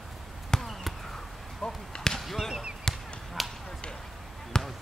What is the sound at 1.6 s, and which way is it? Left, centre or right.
Speech, centre.